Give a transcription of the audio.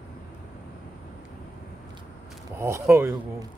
어이구.